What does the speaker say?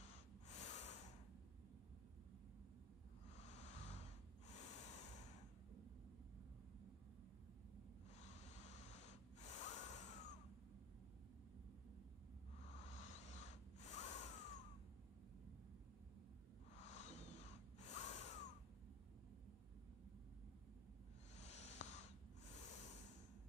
(no speech)